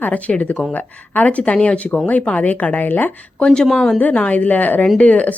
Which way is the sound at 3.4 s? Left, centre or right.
Centre.